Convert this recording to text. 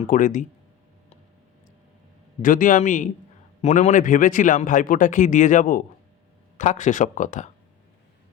করে দিই। যদি আমি মনে মনে ভেবেছিলাম ভাইফোঁটাকেই দিয়ে যাব, থাক সেসব কথা।